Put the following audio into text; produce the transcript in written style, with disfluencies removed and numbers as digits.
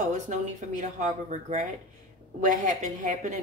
It's no need for me to harbor regret. What happened happened, and